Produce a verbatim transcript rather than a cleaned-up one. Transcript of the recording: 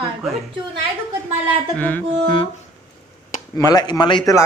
बच्चू, नाही दुखत मला आता कोको. मला मला इथं.